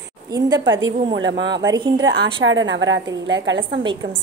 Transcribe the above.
இந்த பதிவு மூலமாக வருகின்ற ஆஷாட நவராத்திரியில் கலசம் வைக்கும்.